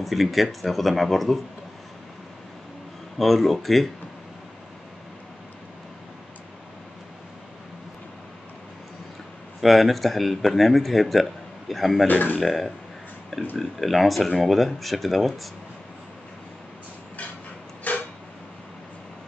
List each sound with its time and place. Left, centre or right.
0.0 s speech: centre
3.2 s speech: centre
9.6 s speech: centre
12.1 s speech: left
12.4 s speech: centre
17.9 s a sound: left